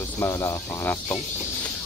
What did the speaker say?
Là, enfin, à l'instant.